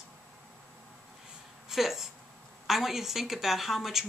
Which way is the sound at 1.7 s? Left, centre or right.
Centre.